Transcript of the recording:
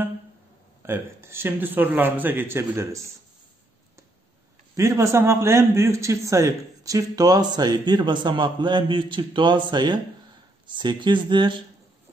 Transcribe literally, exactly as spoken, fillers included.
Evet. Şimdi sorularımıza geçebiliriz. Bir basamaklı en büyük çift sayı, çift doğal sayı, bir basamaklı en büyük çift doğal sayı sekizdir.